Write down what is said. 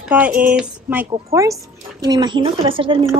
Acá es Michael Kors y me imagino que va a ser del mismo.